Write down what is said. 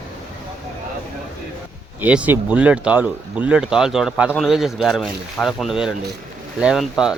AC bullet తాలు చూడండి, 11,000 చేసి బేరమైంది. 11,000 అండి. 11.